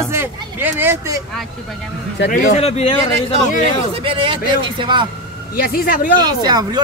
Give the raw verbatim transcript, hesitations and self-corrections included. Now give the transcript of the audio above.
Viene este. Ah, chupa, ya me... Revisa los videos, revisa los videos. Viene este y se va. Y así se abrió. Y se abrió.